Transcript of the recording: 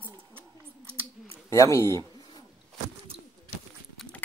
Yummy.